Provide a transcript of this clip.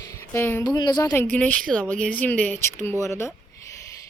Bugün de zaten güneşli hava, gezeyim diye çıktım bu arada.